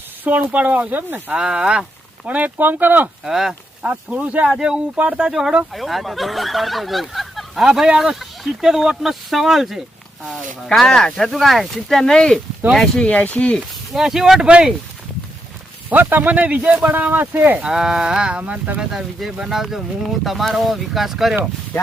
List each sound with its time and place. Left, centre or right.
0.3 s speech: right
1.3 s speech: centre; by 3.1 s right
3.2 s speech: centre
3.8 s speech: right
4.4 s speech: centre; by 13.6 s left
13.9 s speech: centre
15.9 s speech: right
17.7 s speech: centre
18.8 s speech: centre